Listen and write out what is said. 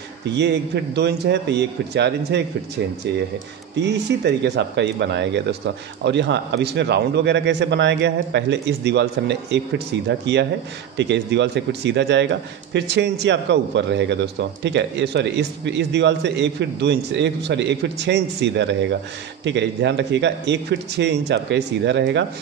तो ये 1 feet 2 inch है, तो ये 1 फीट 4 इंच है, 1 फीट 6 इंच ये है। तो इसी तरीके से आपका ये बनाया गया दोस्तों। और यहाँ अब इसमें राउंड वगैरह कैसे बनाया गया है, पहले इस दीवार से हमने 1 फीट सीधा किया है, ठीक है, इस दीवार से 1 फीट सीधा जाएगा, फिर 6 इंची आपका ऊपर रहेगा दोस्तों, ठीक है। ये सॉरी इस दीवार से 1 feet 2 inch, 1 feet 6 inch सीधा रहेगा, ठीक है, ध्यान रखिएगा 1 फीट 6 इंच आपका ये सीधा रहेगा।